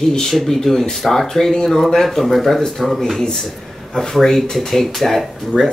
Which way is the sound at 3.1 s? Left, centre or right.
Centre.